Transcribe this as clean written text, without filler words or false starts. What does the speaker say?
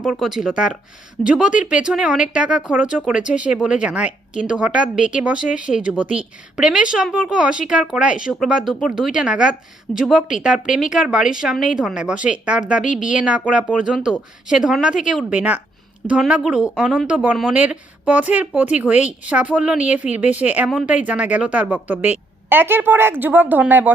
সম্পর্ক ছিল তার। যুবতীর পেছনে অনেক টাকা খরচও করেছে সে বলে জানায়, কিন্তু হঠাৎ বেঁকে বসে সেই যুবতী। প্রেমের সম্পর্ক অস্বীকার করায় শুক্রবার দুপুর 2টা নাগাদ যুবকটি তার প্রেমিকার বাড়ির সামনেই ধর্নায় বসে। তার দাবি, বিয়ে না করা পর্যন্ত সে ধর্না থেকে উঠবে না। ধর্নাগুরু অনন্ত বর্মনের পথের পথিক হয়েই সাফল্য নিয়ে ফিরবে সে, এমনটাই জানা গেল তার বক্তব্যে। একের পর এক যুবক ধর্নায় বসে।